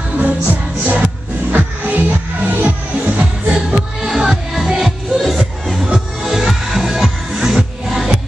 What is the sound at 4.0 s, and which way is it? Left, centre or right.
Music, centre.